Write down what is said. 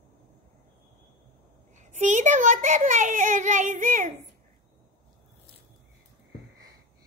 See, the water rises.